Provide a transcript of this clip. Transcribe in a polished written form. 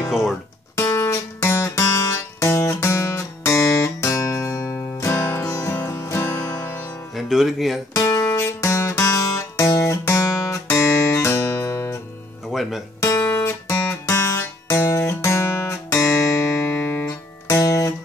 Chord. And do it again. Now wait a minute.